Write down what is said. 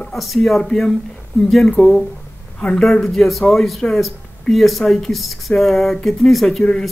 80 RPM engine को 100 या 100 PSI की कितनी सैचुरेटेड।